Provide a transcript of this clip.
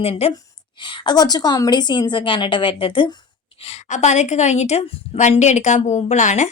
അത് കുറച്ച് കോമഡി സീൻസൊക്കെയാണ് കേട്ടോ വരുന്നത്. അപ്പോൾ അതൊക്കെ കഴിഞ്ഞിട്ട് വണ്ടി എടുക്കാൻ പോകുമ്പോഴാണ്.